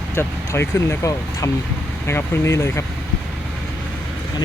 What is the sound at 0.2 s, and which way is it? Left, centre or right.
Speech, left.